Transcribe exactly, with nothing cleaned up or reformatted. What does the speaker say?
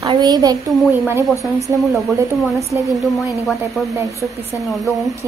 আৰু এই বেগটো মোৰ ইমানেই পচন্দ হৈছিলে, মোৰ ল'বলৈতো মন আছিলে, কিন্তু মই এনেকুৱা টাইপৰ বেগছৰ পিছে নলওঁ।